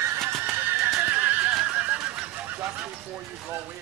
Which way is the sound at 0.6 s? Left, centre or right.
Right.